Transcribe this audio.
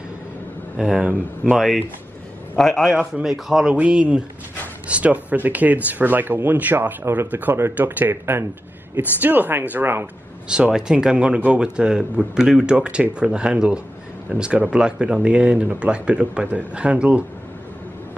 I often make Halloween stuff for the kids for like a one shot out of the colored duct tape, and it still hangs around. So I think I'm going to go with blue duct tape for the handle, and it's got a black bit on the end and a black bit up by the handle.